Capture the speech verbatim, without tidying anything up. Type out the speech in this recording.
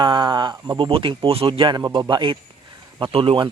Mabubuting puso dyan na mababait, matulungan.